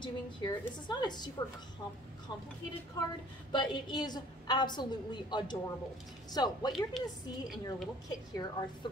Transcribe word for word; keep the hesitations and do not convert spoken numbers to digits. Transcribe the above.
Doing here, this is not a super com complicated card, but it is absolutely adorable. So what you're gonna see in your little kit here are three.